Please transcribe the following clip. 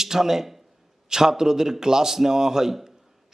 প্রতিষ্ঠানে ছাত্রদের ক্লাস নেওয়া হয়।